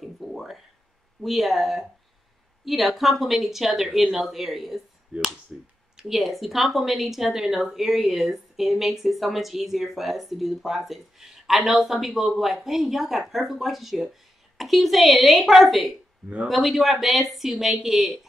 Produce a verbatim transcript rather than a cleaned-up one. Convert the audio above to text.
For. We, uh, you know, complement each other in those areas. The other C. Yes, we complement each other in those areas. It makes it so much easier for us to do the process. I know some people will be like, man, y'all got perfect relationship. I keep saying it ain't perfect. No. But we do our best to make it.